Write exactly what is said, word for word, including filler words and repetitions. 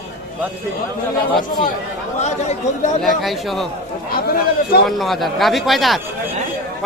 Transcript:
পাচ্ছি লেখাই সহ চুয়ান্ন হাজার। গাভী কয় দাঁত?